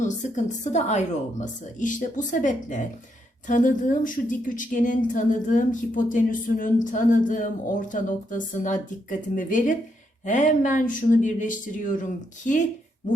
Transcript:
Sıkıntısı da ayrı olması. İşte bu sebeple tanıdığım şu dik üçgenin tanıdığım hipotenüsünün tanıdığım orta noktasına dikkatimi verip hemen şunu birleştiriyorum ki